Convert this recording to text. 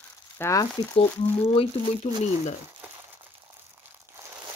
Tá? Ficou muito, muito linda.